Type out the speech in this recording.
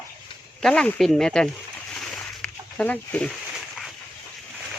กำลังเป็นแม่จ้ะ กำลังเป็น